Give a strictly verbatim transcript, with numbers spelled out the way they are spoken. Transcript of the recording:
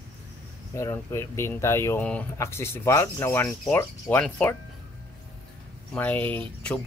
Meron din tayong access valve na one fourth, one fourth. May tube.